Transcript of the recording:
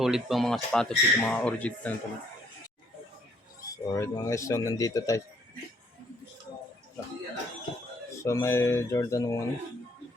Solid pang mga sapatos dito, mga original to. So alright mga guys, so nandito tayo. So may Jordan 1.